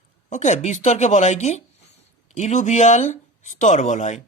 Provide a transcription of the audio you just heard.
ওকে, বিস্তরকে বলা হয় কি? ইলুভিয়াল স্তর বলা হয়।